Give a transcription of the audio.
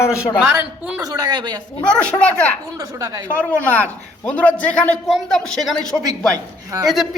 1800 টাকা। মারেন 1500 টাকায় ভাই আজকে। 1500 টাকা। 1500 টাকায়। সর্বনাশ বন্ধুরা, যেখানে কম দাম সেখানে শফিক ভাই। হ্যাঁ। এই যে।